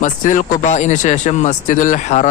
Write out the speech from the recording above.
മസ്ജിദുൽ ഖുബാഇന് ശേഷം മസ്ജിദുൽ.